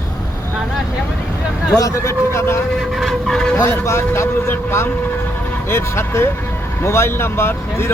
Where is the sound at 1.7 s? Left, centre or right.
Left.